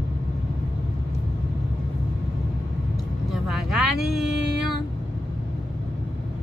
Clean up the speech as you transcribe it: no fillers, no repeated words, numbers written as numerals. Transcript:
Devagarinho.